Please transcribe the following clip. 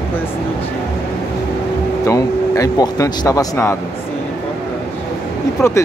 Coisa assim do tipo. Então é importante estar vacinado. Sim, é importante. E proteger.